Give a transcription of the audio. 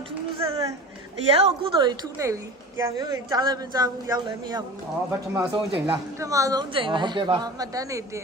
ထူးထူးဆန်းဆန်းအရန်ကိုကုသိုလ်တွေထူးနေပြီ။ဒီဟာမျိုးတွေကြားလည်းမကြားဘူးရောက်လည်းမရောက်ဘူး။ အော်ပထမဆုံးအကြိမ်လား။ ပထမဆုံးချိန်ပဲ။ ဟုတ်ကဲ့ပါ။ မှတ်တမ်းနေတင်။